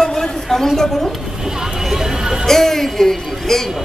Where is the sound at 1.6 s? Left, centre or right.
Centre.